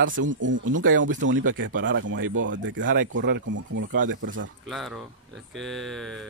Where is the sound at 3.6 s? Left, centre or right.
Right.